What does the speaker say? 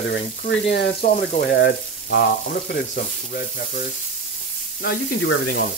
Other ingredients. So I'm going to go ahead. I'm going to put in some red peppers. Now you can do everything on the